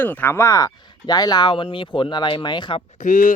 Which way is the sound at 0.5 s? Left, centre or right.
Left.